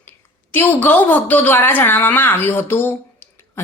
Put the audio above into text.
તેવું ગૌ ભક્તો દ્વારા જણાવવામાં આવ્યું હતું.